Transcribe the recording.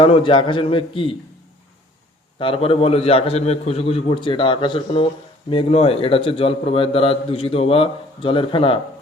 জানো যে আকাশের মেঘ কী, তারপরে বলো যে আকাশের মেঘ খসে খসে পড়ছে, এটা আকাশের কোনো মেঘ নয়, এটা হচ্ছে জল প্রবাহের দ্বারা দূষিত হওয়া জলের ফেনা।